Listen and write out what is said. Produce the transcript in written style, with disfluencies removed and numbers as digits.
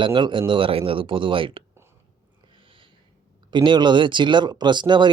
എന്ന് പറയുന്നത് പൊതുവായിട്ട്. പിന്നെയുള്ളത് ചിലർ പ്രശ്ന.